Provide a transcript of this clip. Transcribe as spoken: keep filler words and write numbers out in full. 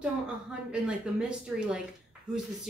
Don't a hundred, and like the mystery, like who's the